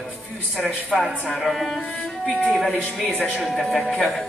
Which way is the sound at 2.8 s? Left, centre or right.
Left.